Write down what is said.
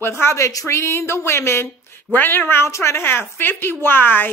with how they're treating the women, running around trying to have 50 wives.